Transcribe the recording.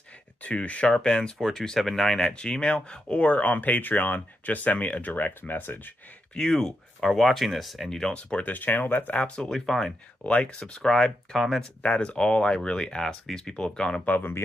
to sharpends4279@gmail, or on Patreon, just send me a direct message. If you are watching this and you don't support this channel, that's absolutely fine. Like, subscribe, comments, that is all I really ask. These people have gone above and beyond.